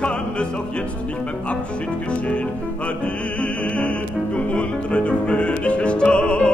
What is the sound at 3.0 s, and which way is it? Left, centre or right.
Opera, left.